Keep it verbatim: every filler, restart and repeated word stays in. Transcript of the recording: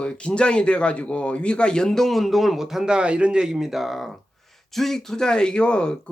긴장이 돼가지고 위가 연동 운동을 못한다 이런 얘기입니다. 주식 투자에 이거.